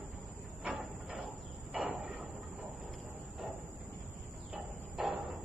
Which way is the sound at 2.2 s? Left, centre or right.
Right.